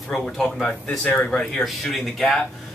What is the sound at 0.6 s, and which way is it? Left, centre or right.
Speech, centre.